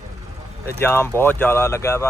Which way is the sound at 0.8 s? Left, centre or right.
Centre.